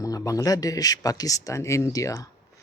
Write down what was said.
Mga Bangladesh, Pakistan, India.